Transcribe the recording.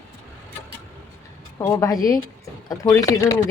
हो, भाजी थोडी शिजून.